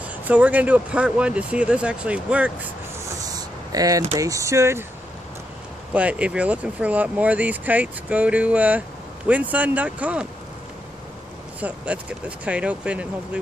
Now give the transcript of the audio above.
So we're going to do a part one to see if this actually works. And they should. But if you're looking for a lot more of these kites, go to winsun.com. So let's get this kite open and hopefully